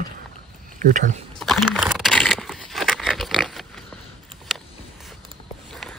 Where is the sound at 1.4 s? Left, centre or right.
Centre.